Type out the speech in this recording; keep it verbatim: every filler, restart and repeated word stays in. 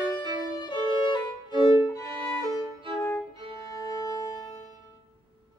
(no speech)